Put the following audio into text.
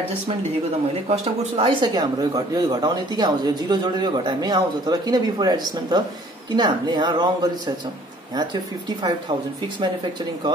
Adjustment लेखेको त मैले cost of goods आइसक्यो हाम्रो, यो घटाउने यतिकै आउँछ, यो जिरो जोडेर यो घटाएमै आउँछ। तर किन बिफोर एडजस्टमेन्ट त? किन हामीले यहाँ रङ गरिसकेको छौँ। यहाँ थियो 55,000 fix manufacturing cost.